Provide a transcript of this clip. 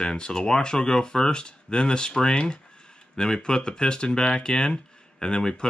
And so the washer will go first, then the spring, then we put the piston back in, and then we put